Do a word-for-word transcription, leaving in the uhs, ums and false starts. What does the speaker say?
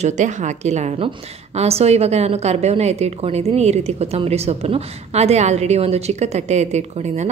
ಜೊತೆ ಹಾಕಿಲ್ಲ ನಾನು. ಸೊ ಇವಾಗ ನಾನು ಕರ್ಬೇವನ್ನ ಎತ್ತಿಟ್ಕೊಂಡಿದ್ದೀನಿ, ಈ ರೀತಿ ಕೊತ್ತಂಬರಿ ಸೊಪ್ಪನ್ನು ಅದೇ ಆಲ್ರೆಡಿ ಒಂದು ಚಿಕ್ಕ ತಟ್ಟೆ ಎತ್ತಿಟ್ಕೊಂಡಿದ್ದೆನಲ್ಲ.